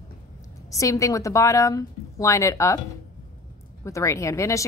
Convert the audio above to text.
Same thing with the bottom, line it up with the right hand vanishing.